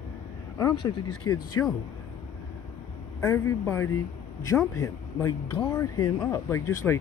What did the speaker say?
And I'm saying to these kids, yo, everybody jump him, like guard him up, like just like.